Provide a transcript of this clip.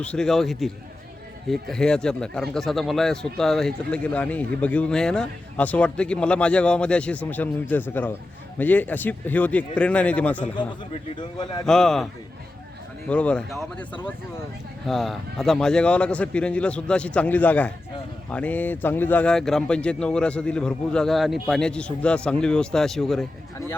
दुसरी गावं घेतील हे हे याच्यातलं, कारण कसं आता मला स्वतः ह्याच्यातलं केलं आणि हे बघून हे ना असं वाटतं की मला माझ्या गावामध्ये अशी स्मशानभूमीचं असं करावं, म्हणजे अशी हे होती एक प्रेरणा नाही ती माणसाला. हां, बरोबर आहे. गावामध्ये सर्वच. हां, आता माझ्या गावाला कसं पिरंजीला सुद्धा अशी चांगली जागा आहे आणि चांगली जागा आहे, ग्रामपंचायतनं वगैरे असं दिली भरपूर जागा आहे आणि पाण्याची सुद्धा चांगली व्यवस्था आहे अशी वगैरे. आणि या.